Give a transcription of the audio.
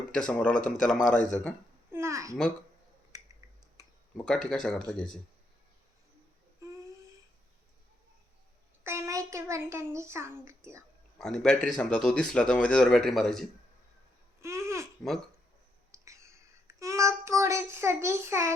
बिबट्या समोर आला तर मग त्याला मारायचं का? नाही. मग मग काठी कशा करता घ्यायची? काही माहिती, पण त्यांनी सांगितलं. आणि बॅटरी समजा तो दिसला तर मग त्याच्यावर बॅटरी मारायची? मग? मग पुढे दिसायला.